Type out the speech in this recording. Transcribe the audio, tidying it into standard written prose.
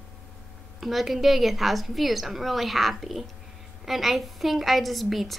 Looking good, get 1,000 views. I'm really happy. And I think I just beat